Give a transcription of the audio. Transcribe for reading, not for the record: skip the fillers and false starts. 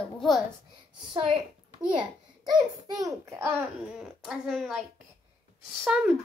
Was. So yeah, don't think as in like some.